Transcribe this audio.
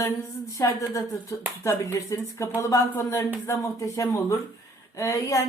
Dışarıda da tutabilirsiniz. Kapalı balkonlarınızda muhteşem olur. Yani.